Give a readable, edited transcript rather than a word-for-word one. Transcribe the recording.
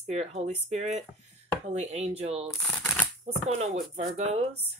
Spirit, Holy Spirit, Holy Angels. What's going on with Virgos?